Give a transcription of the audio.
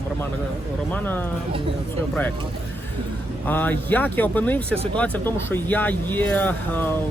Романа цього проекту. А як я опинився? Ситуація в тому, що я є.